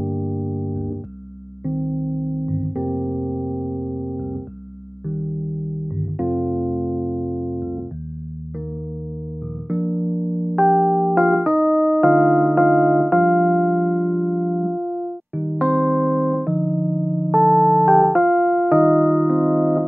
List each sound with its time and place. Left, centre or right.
0.0 s music: centre
5.9 s music: centre
9.7 s music: centre
11.5 s electric piano: centre
15.7 s keyboard: right
17.4 s electric piano: centre